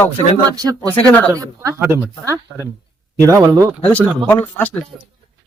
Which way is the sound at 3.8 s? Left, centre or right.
Centre.